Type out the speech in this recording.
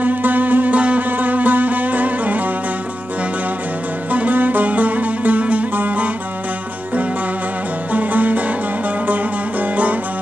(no speech)